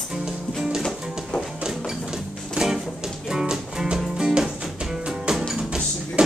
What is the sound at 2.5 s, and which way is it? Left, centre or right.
Music, centre.